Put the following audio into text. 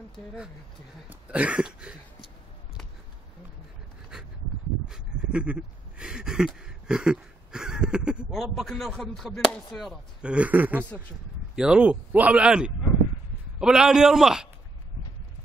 وربك انه متخبين ورا السيارات. وسط شوف. يلا روح روح أبو العاني، أبو العاني ارمح.